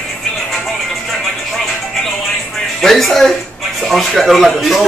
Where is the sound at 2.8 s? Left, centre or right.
Centre.